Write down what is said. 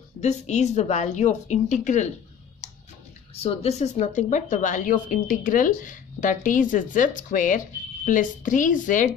This is the value of integral. So this is nothing but the value of integral, that is z square plus 3z.